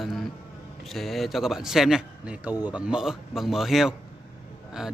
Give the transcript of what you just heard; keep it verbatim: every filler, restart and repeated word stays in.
Sẽ cho các bạn xem nha. Này, câu bằng mỡ, bằng mỡ heo. À,